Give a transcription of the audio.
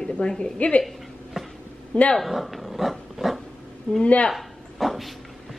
The blanket. Give it. No. No.